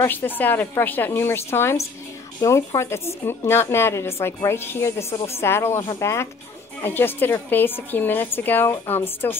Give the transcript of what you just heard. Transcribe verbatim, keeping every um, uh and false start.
Brush this out. I've brushed out numerous times. The only part that's not matted is like right here, this little saddle on her back. I just did her face a few minutes ago. Um, still